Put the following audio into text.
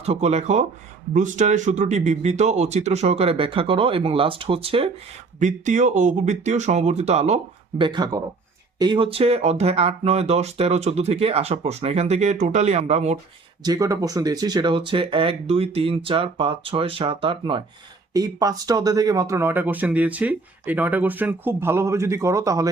পার্থক্য লেখো, ব্রুস্টারের সূত্রটি বিবৃত ও চিত্র সহকারে ব্যাখ্যা করো এবং লাস্ট হচ্ছে বৃত্তীয় ও উপবৃত্তীয় সমবর্তিত আলো ব্যাখ্যা করো। এই হচ্ছে অধ্যায় 8, 9, 10, 13, 14 থেকে আসা প্রশ্ন। এখান থেকে টোটালি আমরা মোট যে কয়টা প্রশ্ন দিয়েছি সেটা হচ্ছে 1, 2, 3, 4, 5, 6, 7, 8, 9। এই পাঁচটা অধ্যায় থেকে মাত্র 9টা কোশ্চেন দিয়েছি। এই 9টা কোশ্চেন খুব ভালোভাবে যদি করো তাহলে।